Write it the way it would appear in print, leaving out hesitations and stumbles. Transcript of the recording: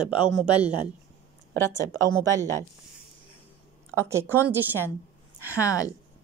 أو مبلل، رطب أو مبلل. Okay, condition حال.